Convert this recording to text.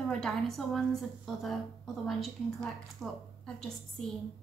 There are dinosaur ones and other ones you can collect, but I've just seen